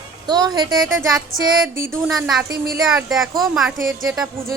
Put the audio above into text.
তো হেঁটে হেঁটে যাচ্ছে দিদুন আর নাতি মিলে। আর দেখো মাঠের যেটা পুজো।